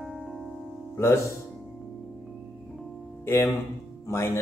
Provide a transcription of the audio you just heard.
Plus m minus.